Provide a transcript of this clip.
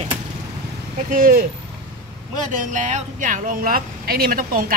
ก็คือ เมื่อดึงแล้วทุกอย่างลงล็อกไอ้นี่มันต้องตรงกัน